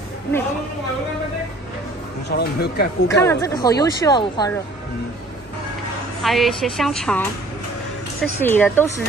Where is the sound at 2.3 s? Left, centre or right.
Left.